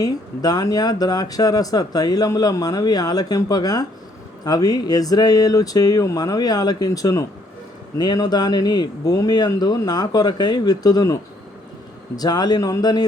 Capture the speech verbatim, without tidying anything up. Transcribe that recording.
ధాన్య ద్రాక్షారస తైలముల మనవి ఆలకింపగా అవి యెజ్రెయేలు చేయు మనవి ఆలకించును. నేను దానిని భూమియందు నా కొరకై విత్తుదును. జాలి నొందని.